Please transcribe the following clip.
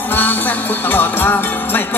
นางแสนคุณตลอดทางไม่